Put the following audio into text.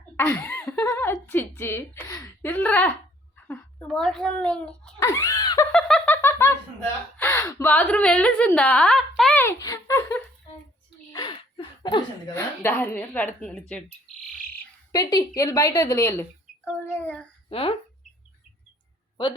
చిచ్చి ఇల్రా. బాత్రూమ్ వెళ్ళేసిందా? ఏయ్! దాని మీద పెడుతున్నాడు చూడు. పెట్టి వెళ్ళి బయట వదిలే వెళ్ళు. ఆ? వద్దు.